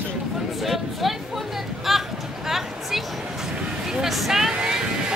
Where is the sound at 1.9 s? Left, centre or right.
Centre.